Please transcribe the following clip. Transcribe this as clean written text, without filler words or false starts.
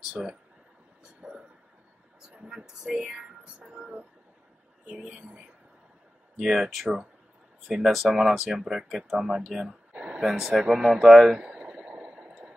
Sí. Usualmente se llenan los sábados y viernes. Yeah, true. Fin de semana siempre es que está más lleno. Pensé como tal.